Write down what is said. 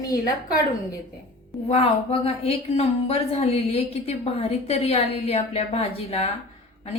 मी हिला काढून घेते. वाव, बघा एक नंबर झालेली आहे, किती भारी तरी आलेली आहे आपल्या भाजीला. आणि